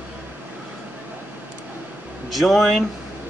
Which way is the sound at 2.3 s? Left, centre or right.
Centre.